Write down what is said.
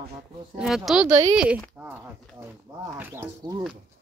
Já tudo aí? Tá, as barras, aqui, as curvas.